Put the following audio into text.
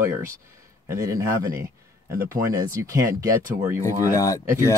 Failures, and they didn't have any. And the point is, you can't get to where you want if you're